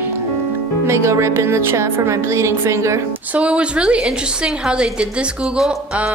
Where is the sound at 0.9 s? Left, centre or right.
Right.